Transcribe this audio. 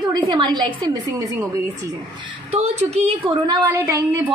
थोड़ी सी हमारी लाइफ से मिसिंग मिसिंग हो गई ये चीज़ें। तो चूंकि ये कोरोना वाले टाइम ने।